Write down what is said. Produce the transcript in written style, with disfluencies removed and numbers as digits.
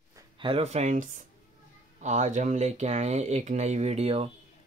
Hello friends, आज हम लेके आए हैं एक नई वीडियो।